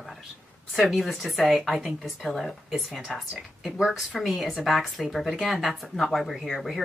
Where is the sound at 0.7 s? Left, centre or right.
Centre.